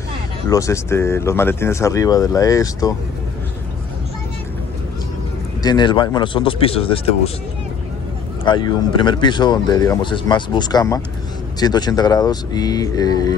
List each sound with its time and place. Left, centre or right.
0.5 s speech: centre
5.6 s speech: centre
8.5 s speech: centre